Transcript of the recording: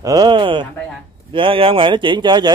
Ừ. Nằm đây hả? Ra ngoài nói chuyện cho vậy.